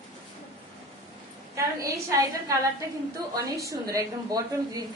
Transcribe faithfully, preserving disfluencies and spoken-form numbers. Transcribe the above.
কারণ এই শাড়িটার কালারটা কিন্তু অনেক সুন্দর, একদম বটল গ্রিন।